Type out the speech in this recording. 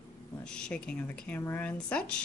The shaking of the camera and such.